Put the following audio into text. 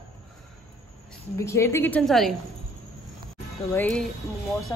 बिखेर दी किचन सारी। तो भाई मौसम।